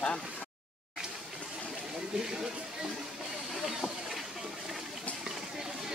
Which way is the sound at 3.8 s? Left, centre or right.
Left.